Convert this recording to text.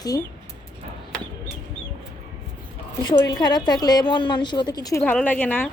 কি। শরীর খারাপ থাকলে মন মানসিকতা কিছুই ভালো লাগে না।